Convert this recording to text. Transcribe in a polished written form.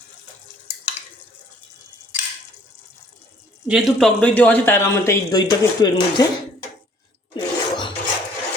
যেহেতু টক দই দেওয়া আছে, তাই আমরা এই দইটাকে একটু এর মধ্যে।